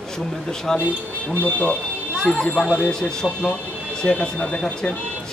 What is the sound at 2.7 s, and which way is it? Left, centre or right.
Speech, centre.